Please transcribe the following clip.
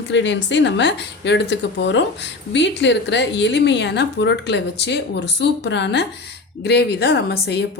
இன்க்ரீடியன்ஸையும் நம்ம எடுத்துக்க போகிறோம். வீட்டில் இருக்கிற எளிமையான பொருட்களை வச்சு ஒரு சூப்பரான கிரேவி தான் நம்ம செய்ய.